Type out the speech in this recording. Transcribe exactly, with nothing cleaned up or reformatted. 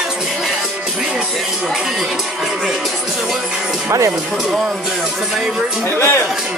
My name is Put the arm down. Hey, man.